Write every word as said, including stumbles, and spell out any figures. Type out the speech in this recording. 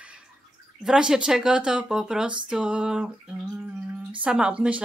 W razie czego to po prostu mm, sama obmyślę.